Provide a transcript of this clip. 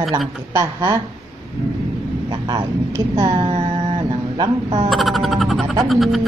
Na lang kita, ha? Kakain kita ng langkang matamis.